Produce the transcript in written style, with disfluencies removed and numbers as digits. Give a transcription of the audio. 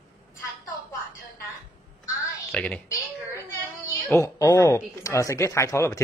ฉันโตกว่าเธอนะ ស្អីគេនេះ Bigger than you. អូអូស្អីគេ title?